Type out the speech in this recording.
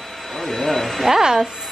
Oh yeah. Yes.